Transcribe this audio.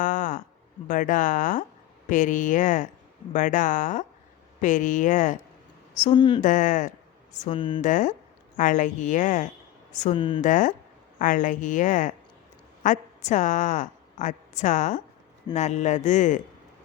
படா பெரிய, படா பெரிய. சுந்தர் சுந்தர் அழகிய, சுந்தர் அழகிய. அச்சா அச்சா நல்லது.